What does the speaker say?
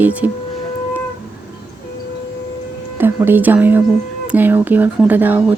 দিয়েছে। তারপরে এই জামাইবাবুকে এবার ফোঁটা দেওয়া হচ্ছে।